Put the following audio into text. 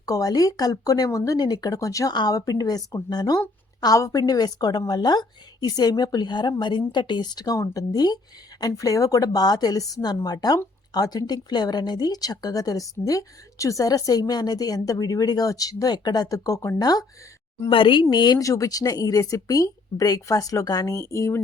కలుపుకోవాలి. కలుపుకునే ముందు నేను ఇక్కడ కొంచెం ఆవపిండి వేసుకుంటున్నాను. ఆవపిండి వేసుకోవడం వల్ల ఈ సేమియా పులిహోర మరింత టేస్ట్గా ఉంటుంది. అండ్ ఫ్లేవర్ కూడా బాగా తెలుస్తుంది అనమాట. ఆథెంటిక్ ఫ్లేవర్ అనేది చక్కగా తెలుస్తుంది. చూసారా సేమియా అనేది ఎంత విడివిడిగా వచ్చిందో, ఎక్కడ అతుక్కోకుండా. మరి నేను చూపించిన ఈ రెసిపీ బ్రేక్ఫాస్ట్లో కానీ ఈవినింగ్.